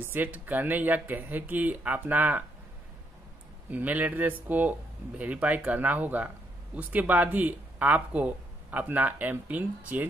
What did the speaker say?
Reset करने या कहे कि अपना ईमेल एड्रेस को वेरीफाई करना होगा, उसके बाद ही आपको अपना एमपिन चेंज।